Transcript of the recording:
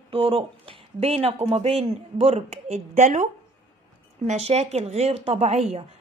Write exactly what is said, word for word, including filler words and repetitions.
طرق. بينك وما بين برج الدلو مشاكل غير طبيعية.